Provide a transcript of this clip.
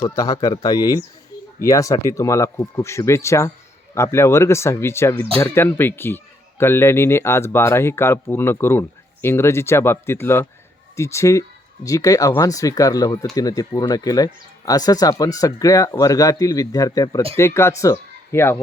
स्वतः करता येईल. यासाठी तुम्हाला खूप खूप शुभेच्छा. आपल्या वर्ग सहावीच्या विद्यार्थ्यांपैकी कल्याणीने आज 12ही काळ पूर्ण करून इंग्रजीच्या बाबतीतलं तिचे जी काही आव्हान स्वीकारलं होतं, तिनं ते पूर्ण केलं आहे. असंच आपण सगळ्या वर्गातील विद्यार्थ्या प्रत्येकाचं हे आव्हान.